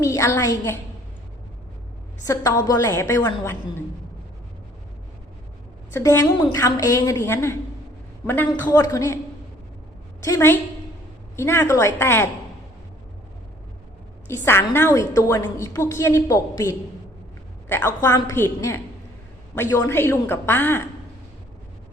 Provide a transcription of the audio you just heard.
มีอะไรไง สตอบอแหลไปวันวันหนึ่ง แสดงว่ามึงทำเองอะดิงั้นน่ะ มานั่งโทษเขาเนี่ย ใช่ไหม อีหน้ากระหลอยแตด อีสางเน่าอีกตัวหนึ่งอีพวกเคี้ยนี่ปกปิด แต่เอาความผิดเนี่ย มาโยนให้ลุงกับป้า